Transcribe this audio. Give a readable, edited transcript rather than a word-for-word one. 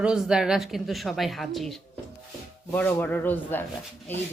রোজদাররা কিন্তু সবাই হাজির, বড় বড় রোজদাররা। এই।